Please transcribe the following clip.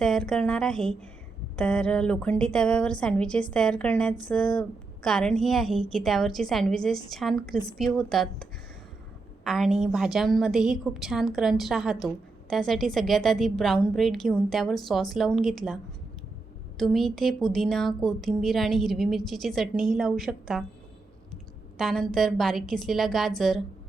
तयार करणार आहे. तर लोखंडी तव्यावर सँडविचेस तयार करण्याचं कारण हे आहे की त्यावरचे सँडविचेस छान क्रिस्पी होतात आणि भाज्यांमध्येही खूप छान क्रंच राहतो. त्यासाठी सगळ्यात आधी ब्राऊन ब्रेड घेऊन त्यावर सॉस लावून घेतला. तुम्ही इथे पुदिना, कोथिंबीर आणि हिरवी मिरचीची चटणीही लावू शकता. त्यानंतर बारीक किसलेला गाजर.